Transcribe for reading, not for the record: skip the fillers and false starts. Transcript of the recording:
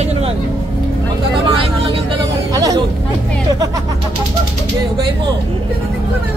Nyo naman. Pagtatamahin mo lang yung dalawang Alin? Okay, ugayin mo.